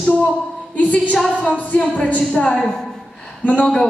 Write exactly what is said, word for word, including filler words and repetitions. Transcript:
Что и сейчас вам всем прочитаю. Много.